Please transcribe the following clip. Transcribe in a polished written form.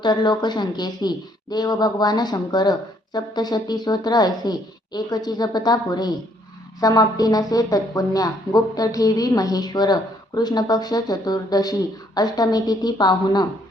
लोक शंकेसी देव भगवान शंकर. सप्तशती स्तोत्र ऐसे एकची जपता पुरे. समाप्ती नसे तत्पुण्या गुप्त ठेवी महेश्वर. कृष्णपक्ष चतुर्दशी अष्टमी तिथी पाहून.